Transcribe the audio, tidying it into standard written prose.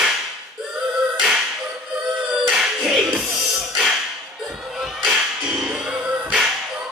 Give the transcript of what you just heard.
Hey.